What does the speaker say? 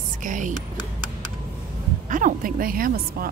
Escape. I don't think they have a spot.